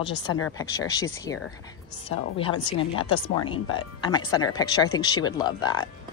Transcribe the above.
I'll just send her a picture. She's here. So we haven't seen him yet this morning, but I might send her a picture. I think she would love that.